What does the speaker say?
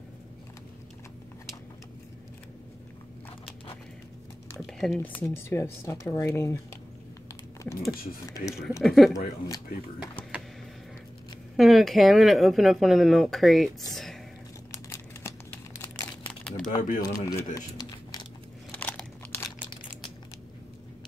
Our pen seems to have stopped writing. No, it's just a paper. It doesn't write on this paper. Okay, I'm going to open up one of the milk crates. There better be a limited edition.